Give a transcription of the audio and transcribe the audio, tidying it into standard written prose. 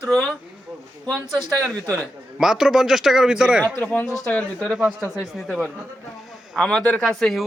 মাত্র 50 টাকার ভিতরে। মাত্র 50 টাকার ভিতরে। মাত্র 50 টাকার ভিতরে পাঁচটা সাইজ নিতে পারবেন। আমাদের কাছে।